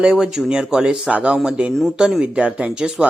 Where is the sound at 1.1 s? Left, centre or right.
Right.